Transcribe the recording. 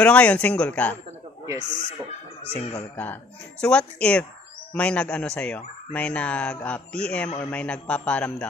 Pero ngayon, single ka? Yes po. Single ka. So what if may nag-ano sa'yo? May nag PM or may nagpaparamdam?